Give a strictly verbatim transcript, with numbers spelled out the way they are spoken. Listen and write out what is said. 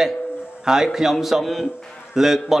ហើយខ្ញុំសូមលើកបុណ្យ។